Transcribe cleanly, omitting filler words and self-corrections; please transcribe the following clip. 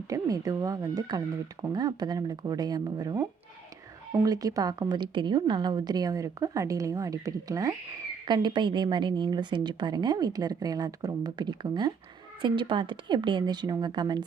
மெதுவாக வந்து கலந்து விட்டுக்கோங்க. அப்போ தான் நம்மளுக்கு உடையாமல் வரும். உங்களுக்கே பார்க்கும்போதே தெரியும், நல்லா உதிரியாகவும் இருக்கும், அடியிலையும் அடி பிடிக்கல. கண்டிப்பாக இதே மாதிரி நீங்களும் செஞ்சு பாருங்கள். வீட்டில் இருக்கிற எல்லாத்துக்கும் ரொம்ப பிடிக்குங்க. செஞ்சு பார்த்துட்டு எப்படி இருந்துச்சுன்னு உங்கள் கமெண்ட்ஸ்.